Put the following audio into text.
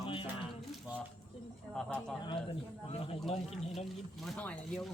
สาม บ่ พอ พอ พอ เอาตัวนี้ ให้นมกิน ให้นมกิน มาหน่อยเดียว